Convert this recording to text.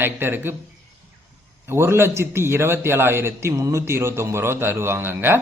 ஹெக்டருக்கு 1,27,329 ரூபா தருவாங்கங்க.